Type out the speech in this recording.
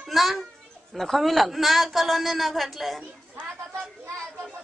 ना। नखो मिलल? ना, कॉलोनी ना भेटलै।